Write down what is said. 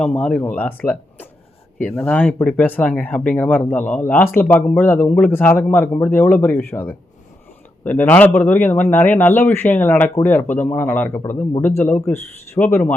மாறிடும் லாஸ்ட்டில். என்னதான் இப்படி பேசுகிறாங்க அப்படிங்கிற மாதிரி இருந்தாலும் லாஸ்ட்டில் பார்க்கும்பொழுது அது உங்களுக்கு சாதகமாக இருக்கும்பொழுது எவ்வளோ பெரிய விஷயம் அது. இந்த நாளை பொறுத்த வரைக்கும் இந்த மாதிரி நிறைய நல்ல விஷயங்கள் நடக்கக்கூடிய அற்புதமான நாளாக இருக்கப்படுது. முடிஞ்ச அளவுக்கு சிவபெருமான்.